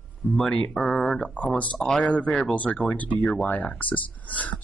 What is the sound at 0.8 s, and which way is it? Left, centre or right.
Speech, centre.